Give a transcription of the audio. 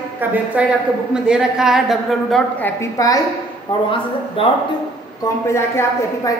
का वेबसाइट आपके बुक में दे रखा है www.appy और वहाँ से .com पे जाके आप appy।